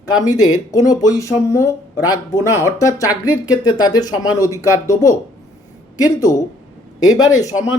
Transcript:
কামীদের কোনো বৈষম্য রাখবো না, অর্থাৎ চাকরির ক্ষেত্রে তাদের সমান অধিকার দেবো। কিন্তু এবারে সমান